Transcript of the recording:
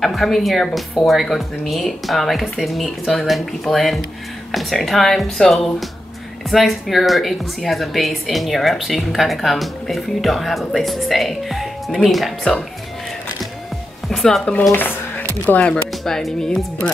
I'm coming here before I go to the meet. I guess the meet is only letting people in at a certain time. So it's nice if your agency has a base in Europe so you can kind of come if you don't have a place to stay in the meantime. So it's not the most glamorous by any means, but.